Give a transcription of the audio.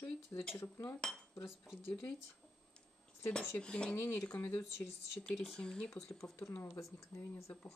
Зачерпнуть, распределить. Следующее применение рекомендуется через 4-7 дней после повторного возникновения запаха.